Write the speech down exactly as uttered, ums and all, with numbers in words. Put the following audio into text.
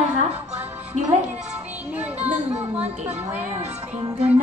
คะนิ้วเลข หนึ่ง หนึ่งเก่งมาก Finger.